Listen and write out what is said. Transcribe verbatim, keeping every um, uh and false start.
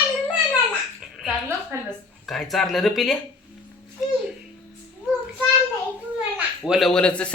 चाललो, खाली बस. काय चारलं रे पिल्या? वल वलच.